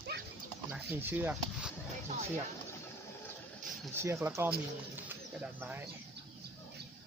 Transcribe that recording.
นะมีเชือก มีเชือก มีเชือกแล้วก็มีกระดานไม้